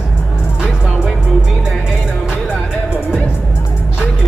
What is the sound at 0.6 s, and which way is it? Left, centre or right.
Music, centre.